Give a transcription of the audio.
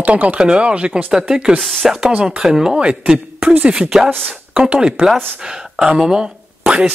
En tant qu'entraîneur, j'ai constaté que certains entraînements étaient plus efficaces quand on les place à un moment précis.